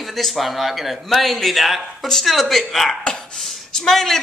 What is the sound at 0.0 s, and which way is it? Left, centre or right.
A man's voice, centre.